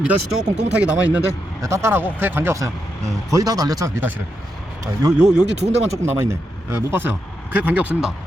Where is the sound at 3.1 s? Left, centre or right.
Right.